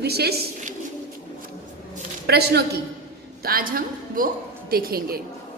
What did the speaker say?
विशेष प्रश्नों की, तो आज हम वो देखेंगे।